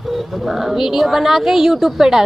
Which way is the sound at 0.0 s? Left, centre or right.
Centre.